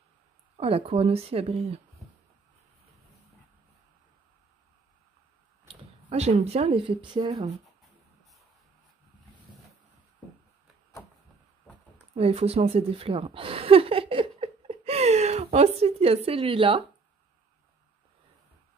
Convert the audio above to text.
Oh, la couronne aussi, elle brille. Ah, j'aime bien l'effet pierre. Ouais, il faut se lancer des fleurs. Ensuite, il y a celui-là.